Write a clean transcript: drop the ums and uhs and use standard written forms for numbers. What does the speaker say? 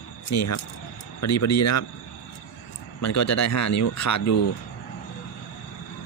นี่ครับ พอดีพอดีนะครับ มันก็จะได้ 5 นิ้วขาดอยู่